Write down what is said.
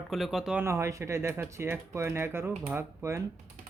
করলে কত আনা হয় সেটাই দেখাচ্ছি। 1.11 ভাগ পয়েন্ট।